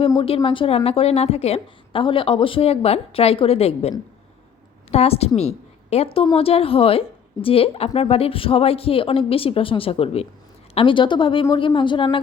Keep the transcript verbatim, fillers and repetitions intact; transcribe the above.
মুরগির মাংস রান্না করে না থাকেন, তাহলে অবশ্যই একবার ট্রাই করে দেখবেন। ট্রাস্ট মি, এত মজার হয় যে আপনার বাড়ির সবাই খেয়ে অনেক বেশি প্রশংসা করবে। আমি যতভাবেই মুরগির মাংস রান্না।